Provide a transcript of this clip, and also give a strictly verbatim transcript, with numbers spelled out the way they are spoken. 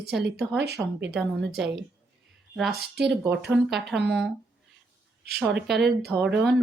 পরিচালিত হয় সংবিধান অনুযায়ী। রাষ্ট্রের গঠন কাঠামো, সরকারের ধরন।